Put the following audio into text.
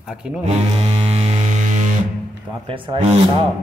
Aqui no nível. Então a peça vai ficar, ó.